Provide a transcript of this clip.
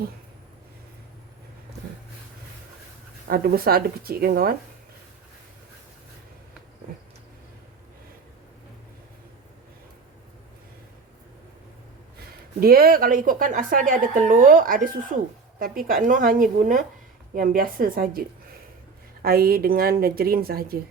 Ada besar ada kecil kan kawan. Dia kalau ikutkan asal dia ada telur, ada susu. Tapi Kak Noh hanya guna yang biasa saja. Air dengan margarin sahaja.